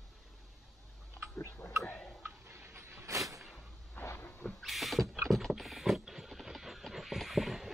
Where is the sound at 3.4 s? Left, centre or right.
Centre.